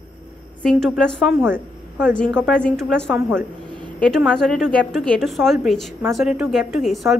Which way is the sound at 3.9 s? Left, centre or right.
Centre.